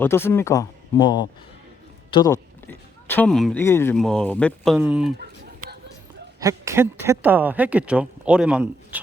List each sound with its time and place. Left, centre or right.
0.0 s speech: centre
6.4 s speech: centre